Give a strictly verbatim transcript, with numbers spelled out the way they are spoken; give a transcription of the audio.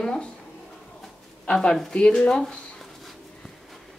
A partirlos.